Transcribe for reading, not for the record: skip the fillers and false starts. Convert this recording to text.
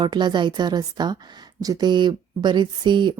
प्लॉटला जायचा रस्ता, जिथे बरीचशी.